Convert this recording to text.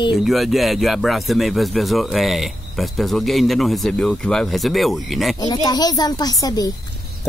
De abraço também para as pessoas, que ainda não recebeu, que vai receber hoje, né? Ela tá rezando para receber.